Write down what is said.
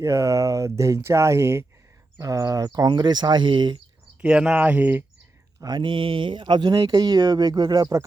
धेंचा आहे, काँग्रेस आहे, केना आहे आणि अजूनही काही वेगवेगळ्या प्रकार.